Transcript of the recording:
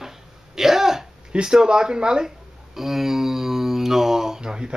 Yeah. He's still alive in Mali? No. No, he passed.